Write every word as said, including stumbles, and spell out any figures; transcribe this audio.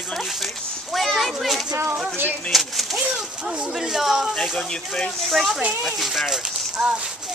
Egg on your face? Wait, wait, wait. What does it mean? Egg on your face? Like embarrassed.